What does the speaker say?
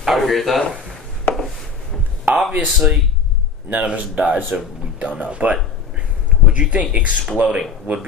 I would agree with that. Obviously, none of us died, so we don't know. But would you think exploding would